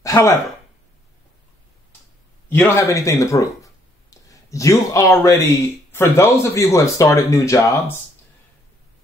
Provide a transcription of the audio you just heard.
However, you don't have anything to prove. You've already, for those of you who have started new jobs,